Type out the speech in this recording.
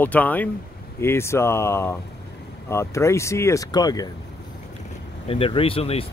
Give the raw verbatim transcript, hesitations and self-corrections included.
All time is uh, uh, Tracy Scoggin. And the reason is